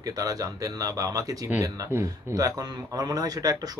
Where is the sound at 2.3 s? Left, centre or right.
Right.